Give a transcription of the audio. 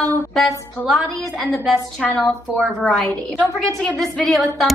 Best Pilates, and the best channel for variety. Don't forget to give this video a thumbs